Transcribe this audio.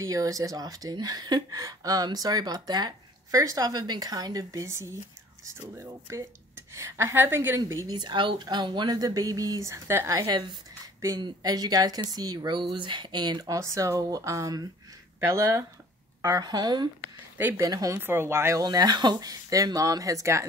Videos as often. Sorry about that. First off, I've been kind of busy, just a little bit. I have been getting babies out. One of the babies that I have been, as you guys can see, Rose and also Bella are home. They've been home for a while now. Their mom has gotten